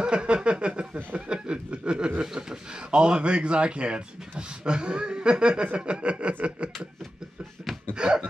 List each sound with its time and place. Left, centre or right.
0.0 s speech: right
2.2 s speech: centre
7.9 s speech: right